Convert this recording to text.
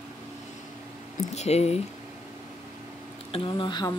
Okay. I don't know how